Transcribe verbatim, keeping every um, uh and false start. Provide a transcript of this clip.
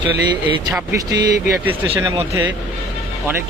Actually এই ছাব্বিশটি BRT স্টেশনের মধ্যে অনেক।